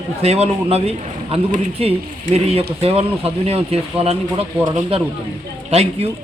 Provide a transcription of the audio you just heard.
సేవలు ఉన్నవి. అందుగురించి మీరు ఈ యొక్క సేవలను సద్వినియోగం చేసుకోవాలని కూడా కోరడం జరుగుతుంది. Thank you.